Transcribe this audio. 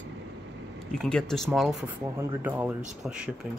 You can get this model for $400 plus shipping.